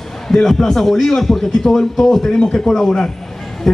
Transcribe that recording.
De las plazas Bolívar, porque aquí todos tenemos que colaborar.